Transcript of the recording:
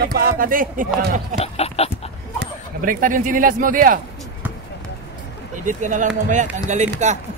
Paa ka di. Nabaliktad yung chinilas mo di ah. Edit ka na lang mamaya, tanggalin ka.